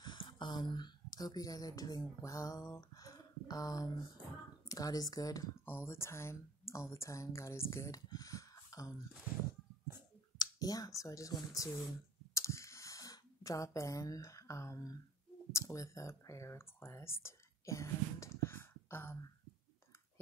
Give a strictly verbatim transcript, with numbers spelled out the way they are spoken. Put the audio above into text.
Um, hope you guys are doing well. Um, God is good all the time. All the time. God is good. Um, yeah, so I just wanted to drop in, um, with a prayer request and, um,